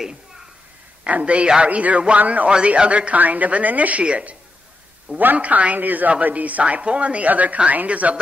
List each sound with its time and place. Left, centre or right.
1.0 s a woman's voice: right
2.5 s a woman's voice: right
5.2 s a woman's voice: right
5.8 s a woman's voice: right